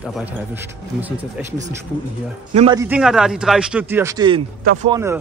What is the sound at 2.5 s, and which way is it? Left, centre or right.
Speech, right.